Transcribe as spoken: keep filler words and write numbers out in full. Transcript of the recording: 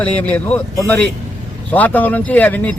ఏం లేదు. కొందరి స్వార్థం నుంచి అవన్నీ.